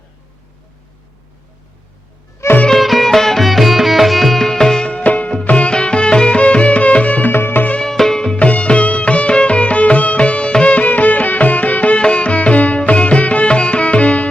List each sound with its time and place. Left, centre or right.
2.7 s music: centre
4.9 s music: left
7.3 s music: left
7.8 s music: centre
8.4 s music: left
10.8 s music: left
12.0 s music: left